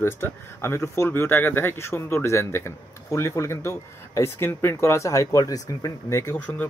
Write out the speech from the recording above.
ড্রেসটা। আমি একটু ফুল ভিউটা আগে দেখাই, কি সুন্দর ডিজাইন দেখেন। ফুললি ফুল কিন্তু স্ক্রিন প্রিন্ট করা আছে, হাই কোয়ালিটির স্ক্রিন প্রিন্ট, নেকে খুব সুন্দর।